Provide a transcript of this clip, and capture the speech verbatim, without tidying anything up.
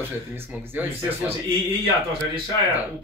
Это не смог сделать. Не все случаи. И, и я тоже решая, Да.